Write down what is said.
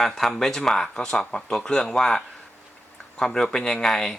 การทำ benchmark ทดสอบกับตัวเครื่องว่า ความเร็วเป็นยังไง